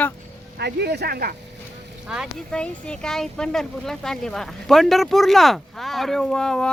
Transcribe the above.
आजी, हे सांगा. आजीचा विषय काय, पंढरपूरला चालले बाळा. पंढरपूरला? हा. अरे वा वा.